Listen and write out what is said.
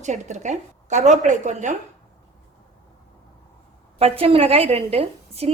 எடுத்திருக்கேன். கருவேப்பிலை கொஞ்சம், பச்சை மிளகாய் 2, சின்ன.